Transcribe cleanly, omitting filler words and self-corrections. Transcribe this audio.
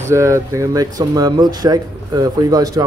They're gonna make some milkshake for you guys to have.